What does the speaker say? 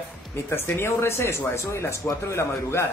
Mientras tenía un receso a eso de las 4 de la madrugada.